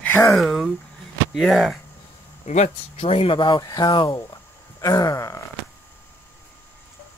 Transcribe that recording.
Hell? Yeah. Let's dream about hell.